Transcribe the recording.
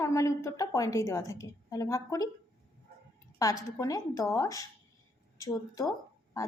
Normally উত্তরটা পয়েন্টেই দেওয়া থাকে। তাহলে ভাগ করি, 5 দুকোণে 10, 14, 5।